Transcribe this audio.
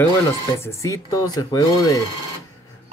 Juego de los pececitos, el juego de.